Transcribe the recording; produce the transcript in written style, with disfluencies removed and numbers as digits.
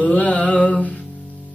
Love.